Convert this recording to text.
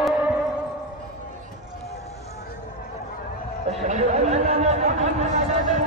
أشهد أن محمدا.